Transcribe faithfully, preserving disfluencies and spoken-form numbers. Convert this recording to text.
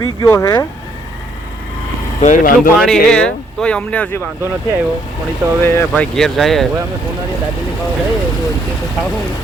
ગયો છે. એટલું તોય વાંધો નથી પાણી છે આવ્યો. તોય અમને હજી વાંધો નથી આવ્યો, પણ એ તો હવે ભાઈ ઘેર જાય. હવે અમે સોનારી દાબેલી ખાવા જઈએ તો એ તો ખાવું.